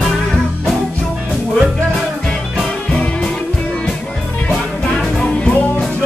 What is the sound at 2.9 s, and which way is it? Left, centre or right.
Music, centre.